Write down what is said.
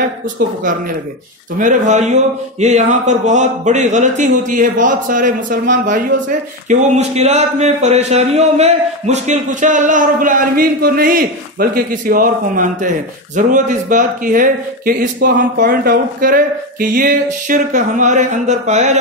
उसको पुकारने लगे। तो मेरे भाइयों, ये यहाँ पर बहुत बड़ी गलती होती है बहुत सारे मुसलमान भाइयों से कि वो मुश्किलात में, परेशानियों में मुश्किल कुशा अल्लाह रब्बुल आलमीन को नहीं बल्कि किसी और को मानते हैं। ज़रूरत इस बात की है कि इसको हम पॉइंट आउट करें कि ये शिर्क हमारे अंदर पाया।